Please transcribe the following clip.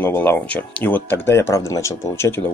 Nova Launcher. И вот тогда я правда начал получать удовольствие.